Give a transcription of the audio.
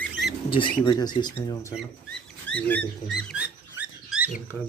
जिसकी वजह से इसमें जो है ना, ये देखें जी, इनका।